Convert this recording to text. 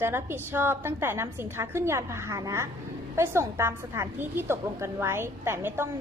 จะรับผิดชอบตั้งแต่นำสินค้าขึ้นยานพาหนะ ไปส่งตามสถานที่ที่ตกลงกันไว้ แต่ไม่ต้อง